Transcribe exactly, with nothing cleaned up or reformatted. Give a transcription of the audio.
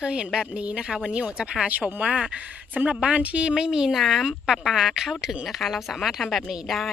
เคยเห็นแบบนี้นะคะ วันนี้โอจะพาชมว่าสำหรับบ้านที่ไม่มีน้ำประปาเข้าถึงนะคะ เราสามารถทำแบบนี้ได้